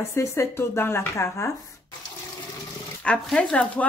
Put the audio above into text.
Verser cette eau dans la carafe. Après avoir